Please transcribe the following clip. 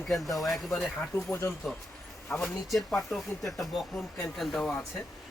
Can দেওয়া একেবারে হাঁটু পর্যন্ত। আবার নিচের পাটটাও কিন্তু একটা বক্রম can can দেওয়া আছে।